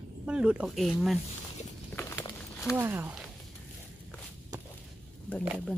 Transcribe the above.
มันหลุดออกเองมัน ว้าว เบิ่งเด้อ เบิ่ง